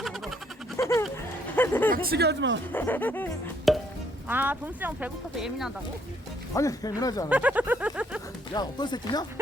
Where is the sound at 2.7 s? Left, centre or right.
Centre.